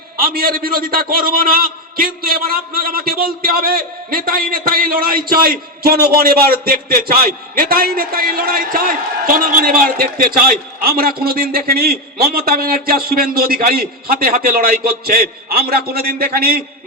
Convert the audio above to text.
আমি এর বিরোধিতা করব না, কিন্তু এবার আপনাকে আমাকে বলতে হবে, নেতাই নেতাই লড়াই চাই, জনগণ এবার দেখতে চাই। নেতাই নেতাই লড়াই চাই, জনগণ এবার দেখতে চাই। আমরা কোনোদিন দেখিনি মমতা ব্যানার্জি আর শুভেন্দু অধিকারী হাতে হাতে লড়াই করছে। আমরা কোনোদিন দেখিনি।